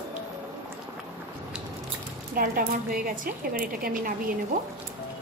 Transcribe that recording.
ডালটা আমার হয়ে গেছে, এবার এটাকে আমি নামিয়ে নেব।